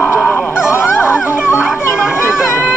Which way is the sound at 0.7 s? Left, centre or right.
Left.